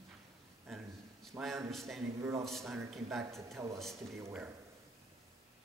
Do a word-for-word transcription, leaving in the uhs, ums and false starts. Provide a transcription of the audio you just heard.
And it's my understanding Rudolf Steiner came back to tell us to be aware.